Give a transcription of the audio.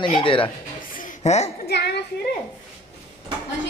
नहीं दे रहा है। जाना फिर।